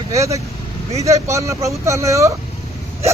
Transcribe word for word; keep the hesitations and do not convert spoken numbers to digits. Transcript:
ఏదైతే బీజేపీ పాలన ప్రభుత్వాల్లో.